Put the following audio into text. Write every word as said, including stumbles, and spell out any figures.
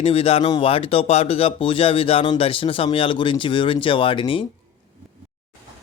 విధానం, వాటితో పాటుగా పూజా విధానం, దర్శన సమయాల గురించి వివరించేవాడిని.